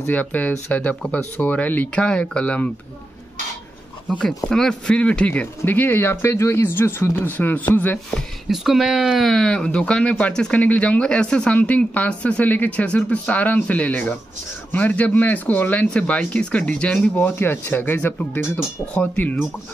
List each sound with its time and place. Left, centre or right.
0.0 s speech: left
2.0 s speech: centre
4.5 s speech: centre
5.3 s speech: left
6.3 s speech: left
8.5 s speech: centre
9.3 s speech: centre; by 19.4 s left